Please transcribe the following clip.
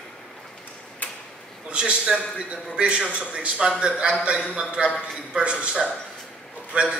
Consistent with the provisions of the expanded Anti-Human Trafficking in Persons Act of